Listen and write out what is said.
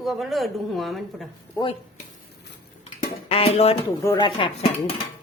ตัวเบลอดูหัวมันพุ่นอ่ะโอ้ย อายร้อนถูกโทรศัพท์ฉัน